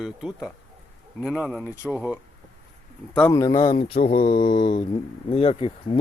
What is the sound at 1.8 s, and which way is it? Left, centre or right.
Speech, centre.